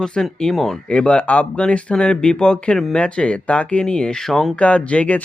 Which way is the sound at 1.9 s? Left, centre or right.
Left.